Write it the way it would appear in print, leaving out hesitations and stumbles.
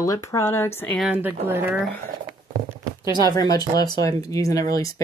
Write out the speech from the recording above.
Lip products and the glitter. There's not very much left, so I'm using it really sparingly.